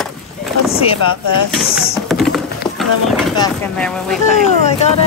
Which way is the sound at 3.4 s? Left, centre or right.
Centre.